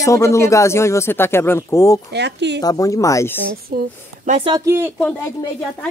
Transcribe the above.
Sombra no lugarzinho onde você tá quebrando coco. É aqui. Tá bom demais. É sim. Mas só que quando é de meio-dia tá